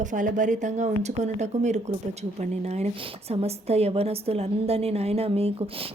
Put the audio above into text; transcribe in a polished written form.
ఫలభరితంగా ఉంచుకొనుటకు మీరు కృప చూపండి నాయన. సమస్త యవనస్తులందరినీ నాయన మీకు.